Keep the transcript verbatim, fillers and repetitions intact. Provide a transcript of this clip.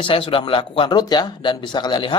Saya sudah melakukan root ya, dan bisa kalian lihat.